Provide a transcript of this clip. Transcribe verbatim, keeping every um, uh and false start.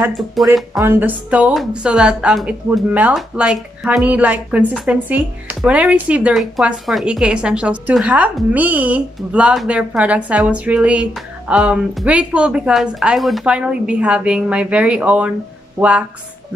Had to put it on the stove so that um, it would melt, like honey-like consistency. When I received the request for E K Essentials to have me vlog their products, I was really um, grateful because I would finally be having my very own wax.